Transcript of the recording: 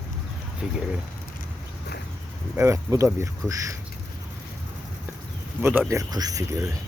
Figürü. Evet, bu da bir kuş. Bu da bir kuş figürü.